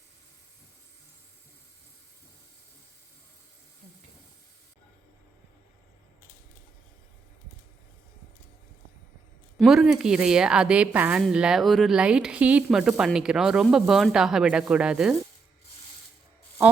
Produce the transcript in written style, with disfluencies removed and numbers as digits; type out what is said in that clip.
முருங்கைக்கீரையை அதே பேனில் ஒரு லைட் ஹீட் மட்டும் பண்ணிக்கிறோம். ரொம்ப பேர்ன்ட் ஆக விடக்கூடாது.